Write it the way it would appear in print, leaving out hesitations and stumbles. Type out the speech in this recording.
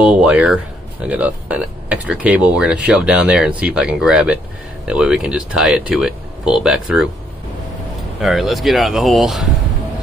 Wire. I got an extra cable we're going to shove down there and see if I can grab it. That way we can just tie it to it, pull it back through. Alright, let's get out of the hole.